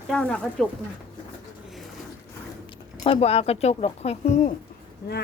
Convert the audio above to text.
เจ้าน่ะกระจกนะ ค่อยบ่เอากระจกดอก ค่อยฮู้